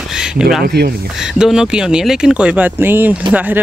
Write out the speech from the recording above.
इमरान की होनी है, दोनों की होनी है, लेकिन कोई बात नहीं, ज़ाहिर है।